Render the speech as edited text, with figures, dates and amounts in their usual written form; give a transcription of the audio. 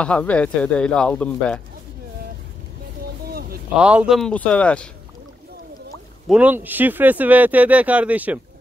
Aha, VTD ile aldım be. Aldım bu sefer. Bunun şifresi VTD kardeşim.